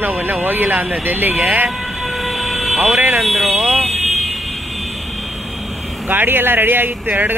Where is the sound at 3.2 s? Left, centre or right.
Centre.